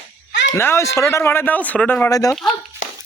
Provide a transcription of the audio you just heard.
না, ওই ছোটটার ভাড়ায় দাও, ছোটটার ভাড়ায় দাও।